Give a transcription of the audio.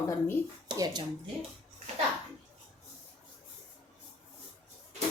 मी याच्यामध्ये टाकली.